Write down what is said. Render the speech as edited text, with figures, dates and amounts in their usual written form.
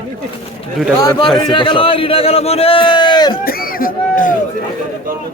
দুইটা করে পাইছে দর্শক। গেল মনে।